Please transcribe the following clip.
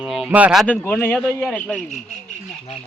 મહારાજ જ ગોળ નહીં હતો યાર, એટલે કીધું.